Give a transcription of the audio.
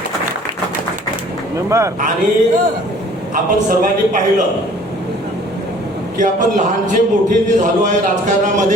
आणि आपण सर्वांनी पाहिलं की आपण लहानचे मोठे जे झालो आहे राजकारणामध्ये.